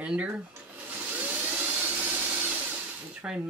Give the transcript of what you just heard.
Ender. And try and